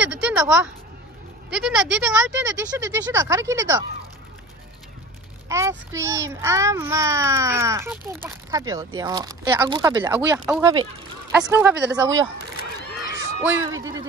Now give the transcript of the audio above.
དེ་སྟོན་ད་གོ། དེ་སྟོན་ད་དེ་དེ་ང་ལ་སྟོན་ད་དེ་ཤི་ད་དེ་ཤི་ད་ག་རེ་ཁྱེར་ལེ་དོ། ཨའི་སི་ཀྲིམ་ཨ་མ། ཁ་པེ་འོ་དེ་ཨོ། ཨ་གུ་ཁ་པེ་ལ་ཨ་གུ་ཡ་ཨ་གུ་ཁ་པེ། ཨའི་སི་ཀྲིམ་ཁ་པེ་ད་ལ་ཨ་གུ་ཡ། ཨོ་ཡ་དེ་དེ་དེ།